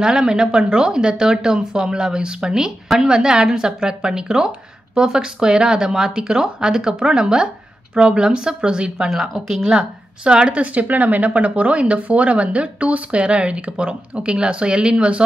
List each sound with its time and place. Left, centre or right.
0.0 s speech: centre
9.1 s speech: centre
10.2 s speech: right
10.6 s speech: right